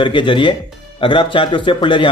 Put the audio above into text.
के जरिए। अगर आप चाहते हो सेव फोल्डर।